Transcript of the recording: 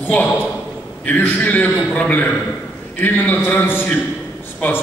Год. И решили эту проблему. Именно Транссиб спас.